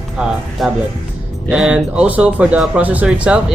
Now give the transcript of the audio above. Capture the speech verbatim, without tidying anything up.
uh, tablet. Yeah. And also for the processor itself,